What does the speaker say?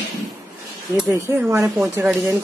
ये देखिए हमारे पोंचे का डिजाइन।